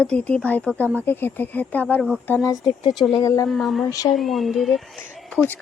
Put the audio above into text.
দিদি ভাইপোকে আমাকে খেতে খেতে আবার ভোক্তা নাচ দেখতে চলে গেলাম মা মনসার মন্দিরে। ফুচকা।